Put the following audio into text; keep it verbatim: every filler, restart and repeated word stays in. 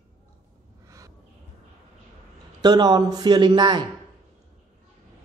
Turn on ceiling light.